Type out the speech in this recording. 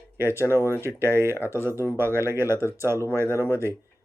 याच्या नावानं चिठ्ठी आहे. आता जर तुम्ही बघायला गेला तर चालू मैदानामध्ये.